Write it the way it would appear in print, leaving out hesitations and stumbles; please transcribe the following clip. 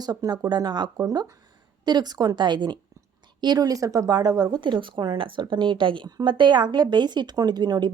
ಸೊಪ್ಪನ್ನ ಕೂಡ ಹಾಕ್ಕೊಂಡು ತಿರುಗಿಸ್ಕೊತಾ ಇದ್ದೀನಿ. ಈರುಳ್ಳಿ ಸ್ವಲ್ಪ ಬಾಡೋವರೆಗೂ ತಿರುಗಿಸ್ಕೊಳ್ಳೋಣ ಸ್ವಲ್ಪ ನೀಟಾಗಿ. ಮತ್ತು ಆಗಲೇ ಬೇಯಿಸಿ ಇಟ್ಕೊಂಡಿದ್ವಿ ನೋಡಿ.